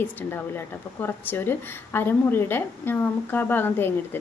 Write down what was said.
Taste ഉണ്ടാവില്ല കേട്ടോ. അപ്പോൾ കുറച്ചൊരു അരമുറിയുടെ മുക്കാൽ ഭാഗം തേങ്ങ എടുത്തിട്ടുണ്ട്.